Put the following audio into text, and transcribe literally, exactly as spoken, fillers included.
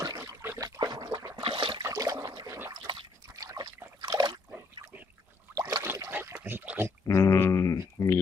Mm,